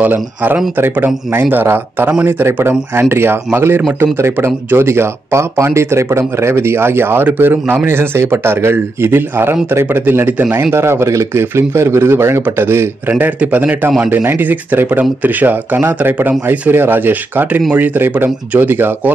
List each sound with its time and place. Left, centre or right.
0.0 s speech: right
13.1 s speech: right